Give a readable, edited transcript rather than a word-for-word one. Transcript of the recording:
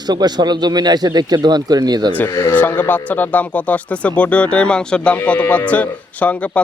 দর্শক ভাই সরল জমিনে এসে দেখে দোহান করে নিয়ে যাবে। সঙ্গে বাচ্চাটার দাম কত আসতেছে, বডি ওয়েটে মাংসের দাম কত পাচ্ছে, সঙ্গে।